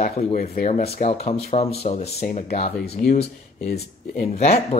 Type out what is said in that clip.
Exactly where their mezcal comes from, so the same agaves used is in that